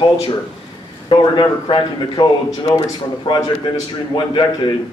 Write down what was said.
Culture. You all remember Cracking the Code, Genomics from the Project Industry in One Decade.